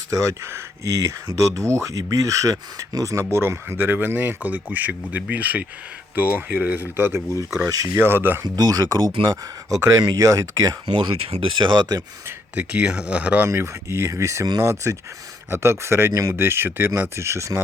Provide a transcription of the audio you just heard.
Достигати і до двох, і більше. Ну, з набором деревини, коли кущик буде більший, то і результати будуть кращі. Ягода дуже крупна, окремі ягідки можуть досягати такі грамів і 18, а так в середньому десь 14-16.